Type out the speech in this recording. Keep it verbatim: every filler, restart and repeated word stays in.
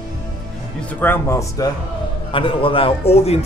Use the Groundmaster and it will allow all the